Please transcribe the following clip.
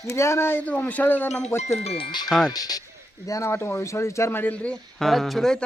ಇದೇನ ಇದು ವಂಶಾವಳಿ ಅದ ನಮ್ಗೆ ಗೊತ್ತಿಲ್ರಿ. ಹಾಂ ರೀ. ಇದೇನ ಒಟ್ಟು ವಂಶಾವಳಿ ವಿಚಾರ ಮಾಡಿಲ್ರಿ. ಚಲೋ ಐತೆ.